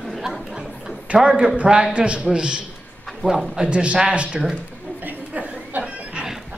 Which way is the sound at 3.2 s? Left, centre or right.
Centre.